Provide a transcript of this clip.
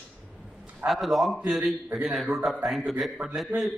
I have a long theory, again I don't have time to get, but let me